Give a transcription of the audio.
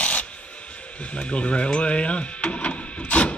Does not go the right way, huh?